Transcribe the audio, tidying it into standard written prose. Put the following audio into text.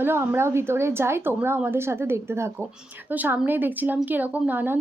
আমরাও ভিতরে যাই, তোমরাও আমাদের সাথে দেখতে থাকো। তো সামনেই দেখছিলাম কি এরকম নানান।